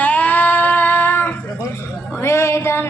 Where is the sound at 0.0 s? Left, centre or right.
Left.